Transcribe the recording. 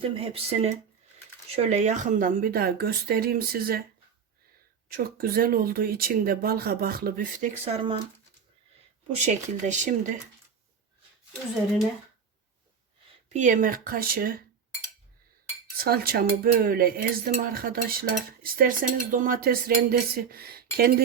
Hepsini şöyle yakından bir daha göstereyim size. Çok güzel oldu. İçinde bal kabaklı biftek sarmam. Bu şekilde şimdi üzerine bir yemek kaşığı salçamı böyle ezdim arkadaşlar. İsterseniz domates rendesi kendi.